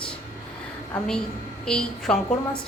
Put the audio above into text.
আমি এই শঙ্কর মাছটা।